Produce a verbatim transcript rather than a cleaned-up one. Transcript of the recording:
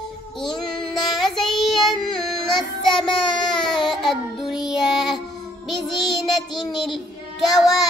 إنا زينا السماء الدنيا بزينة الكواكب.